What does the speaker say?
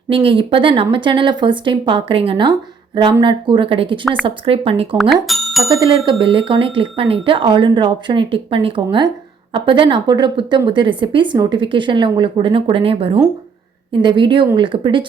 நீங்கள் இப்போ தான் நம்ம சேனலை ஃபர்ஸ்ட் டைம் பார்க்குறீங்கன்னா ராம்நாட் கூரை கடை கிச்சனை சப்ஸ்கிரைப் பண்ணிக்கோங்க. பக்கத்தில் இருக்க பெல் ஐக்கானை கிளிக் பண்ணிவிட்டு ஆளுன்ற ஆப்ஷனை டிக் பண்ணிக்கோங்க. அப்போ தான் நான் போடுற புத்தம் புது ரெசிபிஸ் நோட்டிஃபிகேஷனில் உங்களுக்கு உடனுக்குடனே வரும். இந்த வீடியோ உங்களுக்கு பிடிச்சி